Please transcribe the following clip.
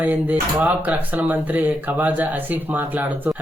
అయింది. పాక్ రక్షణ మంత్రి ఖవాజా ఆసిఫ్ మాట్లాడుతూ.